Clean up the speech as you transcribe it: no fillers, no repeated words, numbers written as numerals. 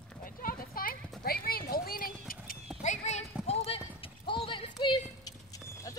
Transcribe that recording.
Good job, that's fine. Right rein, no leaning. Right rein, hold it and squeeze. That's